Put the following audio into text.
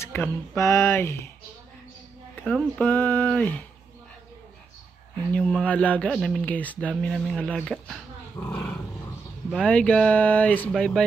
Kampay. Kampay. Yun yung mga alaga namin guys. Dami naming alaga. Bye guys. Bye bye.